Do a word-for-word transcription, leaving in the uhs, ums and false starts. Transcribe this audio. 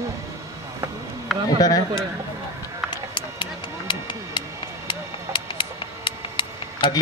उठाना है।